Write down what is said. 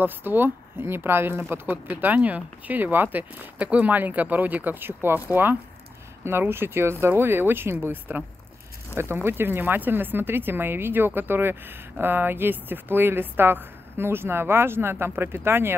Баловство, неправильный подход к питанию чреваты. Такой маленькой породе, как чихуахуа, нарушить ее здоровье очень быстро. Поэтому будьте внимательны, смотрите мои видео, которые есть в плейлистах «Нужное, важное», там про питание.